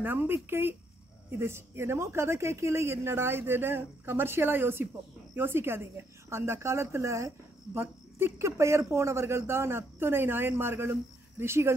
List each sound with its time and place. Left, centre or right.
0.0 s speech: right